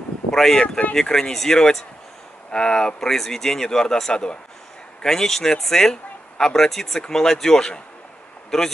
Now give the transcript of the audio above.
Проекта экранизировать произведение Эдуарда Асадова. Конечная цель – обратиться к молодежи. Друзья.